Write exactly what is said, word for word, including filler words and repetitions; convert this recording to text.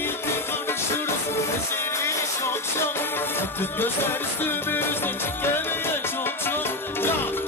Konuşuruz meseleyi çok çok. Bütün gözler üstümüzde, çekemeyen çok çok. Ya.